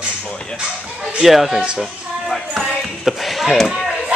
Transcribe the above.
On the floor, yeah? Yeah, I think so. The pair.